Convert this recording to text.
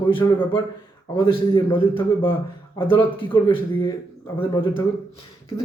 কমিশনের ব্যাপার, আমাদের সেদিকে নজর থাকবে, বা আদালত কী করবে সেদিকে আমাদের নজর থাকবে। কিন্তু।